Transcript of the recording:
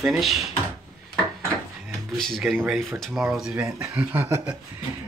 Finish. And Bruce is getting ready for tomorrow's event.